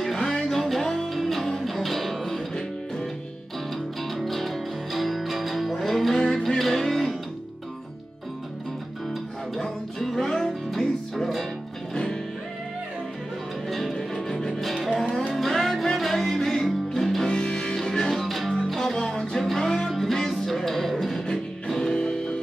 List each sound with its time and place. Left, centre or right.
0.0 s music: centre
3.7 s music: centre
9.6 s music: centre
11.9 s music: centre
13.7 s music: centre
17.3 s music: left
18.1 s music: centre
18.9 s music: centre
19.4 s music: centre
21.6 s music: centre